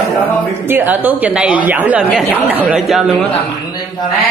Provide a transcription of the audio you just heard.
Chứ ở tuốt trên đây dở lên cái cắm đầu lại trên luôn á.